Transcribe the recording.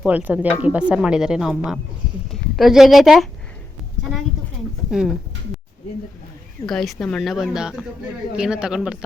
ಅಲಸಂದೆ ಹಾಕಿ ಬಸ್ಸಾರು ಮಾಡಿದ್ದಾರೆ ನಮ್ಮಮ್ಮ. ರೋಜ, ಹೆಂಗೈತೆ? ಚೆನ್ನಾಗಿತ್ತು ಫ್ರೆಂಡ್ಸ್. ಗಾಯ್ಸ್, ನಮ್ಮ ಅಣ್ಣ ಬಂದ, ಏನೋ ತಗೊಂಡು ಬರ್ತಾ.